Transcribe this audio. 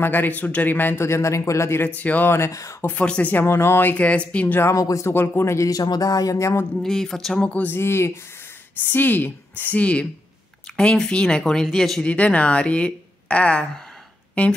Magari il suggerimento di andare in quella direzione, o forse siamo noi che spingiamo questo qualcuno e gli diciamo: dai, andiamo lì, facciamo così. Sì. E infine con il 10 di denari, e